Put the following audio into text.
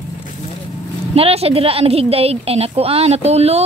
Nara siya dira ang naghigdaig ay nako ah natulog.